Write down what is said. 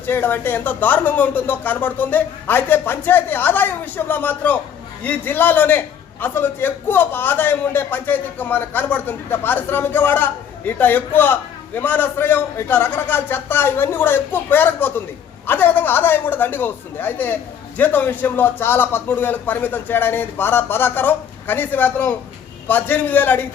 చేయడం అంటే ఎంత దారుణంగా ఉంటుందో కనబడుతుంది. అయితే పంచాయతీ ఆదాయం విషయంలో మాత్రం ఈ జిల్లాలోనే అసలు ఎక్కువ ఆదాయం ఉండే పంచాయతీ మనకు కనబడుతుంది. ఇట పారిశ్రామిక వాడ, ఇట ఎక్కువ విమానాశ్రయం, ఇట రకరకాల చెత్త ఇవన్నీ కూడా ఎక్కువ పేరకపోతుంది. అదేవిధంగా ఆదాయం కూడా దండిగా వస్తుంది. అయితే జీతం విషయంలో చాలా 13,000కు పరిమితం చేయడం అనేది బాధాకరం. కనీస వేతనం 18,000 అడిగితే.